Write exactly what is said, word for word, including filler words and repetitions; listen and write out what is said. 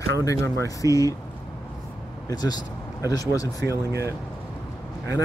Pounding on my feet. It just, I just wasn't feeling it. And